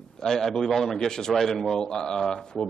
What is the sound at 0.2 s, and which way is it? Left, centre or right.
A man's voice, centre.